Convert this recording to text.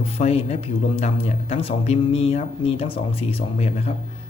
ไฟและผิวลมดำเนี่ยทั้งสองพิมพ์มีครับมีทั้งสองสีสองแบบนะครับ